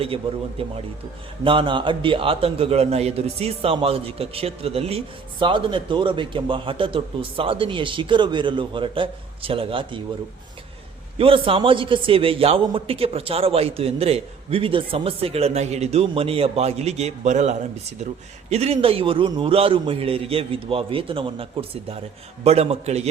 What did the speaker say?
ಬರುವಂತೆ ಮಾಡಿತು. ನಾನಾ ಅಡ್ಡಿ ಆತಂಕಗಳನ್ನು ಎದುರಿಸಿ ಸಾಮಾಜಿಕ ಕ್ಷೇತ್ರದಲ್ಲಿ ಸಾಧನೆ ತೋರಬೇಕೆಂಬ ಹಠ ತೊಟ್ಟು ಸಾಧನೆಯ ಶಿಖರವೇರಲು ಹೊರಟ ಛಲಗಾತಿ ಇವರು. ಇವರ ಸಾಮಾಜಿಕ ಸೇವೆ ಯಾವ ಮಟ್ಟಕ್ಕೆ ಪ್ರಚಾರವಾಯಿತು ಎಂದರೆ, ವಿವಿಧ ಸಮಸ್ಯೆಗಳನ್ನು ಹಿಡಿದು ಮನೆಯ ಬಾಗಿಲಿಗೆ ಬರಲಾರಂಭಿಸಿದರು. ಇದರಿಂದ ಇವರು ನೂರಾರು ಮಹಿಳೆಯರಿಗೆ ವಿಧವಾ ವೇತನವನ್ನು ಕೊಡಿಸಿದ್ದಾರೆ. ಬಡ ಮಕ್ಕಳಿಗೆ.